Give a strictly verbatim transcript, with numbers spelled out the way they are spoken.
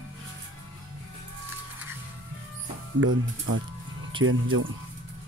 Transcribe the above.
Đơn uh, chuyên dụng.